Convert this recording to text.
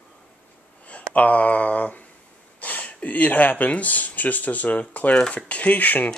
It happens, just as a clarification